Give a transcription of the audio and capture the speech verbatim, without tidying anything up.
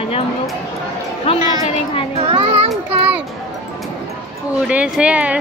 हम लोग हम ना करें खाने। हम खाए। Food is here.